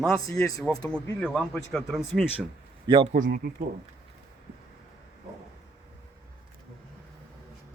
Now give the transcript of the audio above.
У нас є в автомобілі лампочка Transmission. Я обходжу на ту сторону.